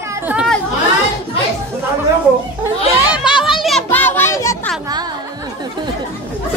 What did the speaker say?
Hindi, bawal yan, tanga.